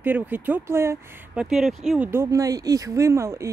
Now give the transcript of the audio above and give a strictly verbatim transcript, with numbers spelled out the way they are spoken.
Во-первых, и теплая, во-первых, и удобная, их вымыл, и